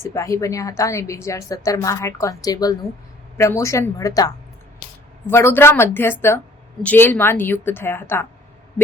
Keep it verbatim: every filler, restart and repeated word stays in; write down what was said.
સિપાહી બન્યા હતા અને બે હજાર સત્તરમાં હેડ કોન્સ્ટેબલનું પ્રમોશન મળતા વડોદરા મધ્યસ્થ જેલમાં નિયુક્ત થયા હતા.